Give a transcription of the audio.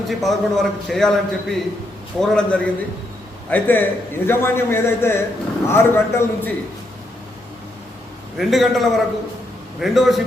నుంచి 11 వరకు చేయాలని చెప్పి కోరడం జరిగింది. అయితే యాజమాన్యం ఏదైతే 6 గంటల నుంచి 2 గంటల వరకు రెండవ షిఫ్ట్.